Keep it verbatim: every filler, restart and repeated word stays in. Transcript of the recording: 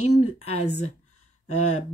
از.